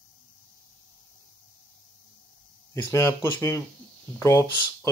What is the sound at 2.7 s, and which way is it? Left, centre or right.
Speech, centre.